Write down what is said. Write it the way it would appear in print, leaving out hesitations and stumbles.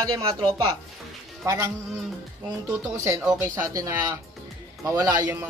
Mga tropa, parang kung tutuusin, okay sa atin na mawala yung mga